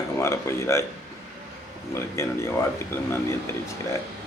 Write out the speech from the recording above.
மாறப்போகிறாய். உங்களுக்கு என்னுடைய வாழ்த்துக்களும் நன்றியும் தெரிவிச்சுக்கிறேன்.